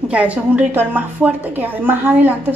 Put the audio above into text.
Ya eso es un ritual más fuerte que más adelante.